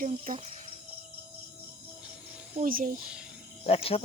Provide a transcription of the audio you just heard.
ওই যে। একসাথে।